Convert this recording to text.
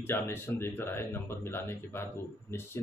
Examination देकर आए, number मिलाने के बाद वो निश्चिंत।